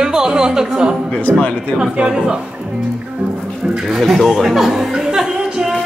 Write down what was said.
En bra låt också. Det är smiley till och med. Han ska göra så. Det är helt tårar.